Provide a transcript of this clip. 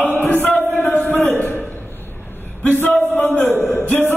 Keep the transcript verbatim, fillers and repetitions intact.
அது பிசாசின் ஸ்பிரிட். பிசாசு வந்து.